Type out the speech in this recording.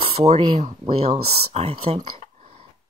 40 wheels, I think.